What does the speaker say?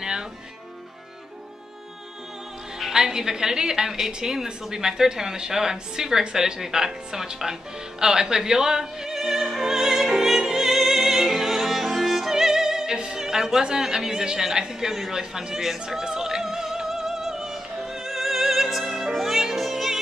Now. I'm Eva Kennedy. I'm 18. This will be my third time on the show. I'm super excited to be back. It's so much fun. Oh, I play viola. If I wasn't a musician, I think it would be really fun to be in Cirque du Soleil.